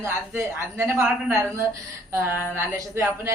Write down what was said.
അത് അന്ന് തന്നെ പറഞ്ഞിട്ടുണ്ടായിരുന്നു 4,40,000.